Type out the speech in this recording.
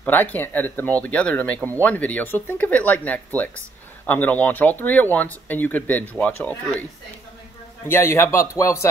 But I can't edit them all together to make them one video. So think of it like Netflix. I'm going to launch all three at once, and you could binge watch all three. Can I say something for a second? Yeah, you have about 12 seconds.